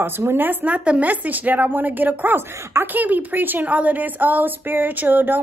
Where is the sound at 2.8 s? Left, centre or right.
Right.